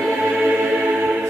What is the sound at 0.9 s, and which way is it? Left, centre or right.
Music, right.